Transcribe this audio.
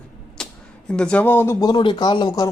இந்த செவ்வாய் வந்து புதனுடைய காலில் உட்காரும்.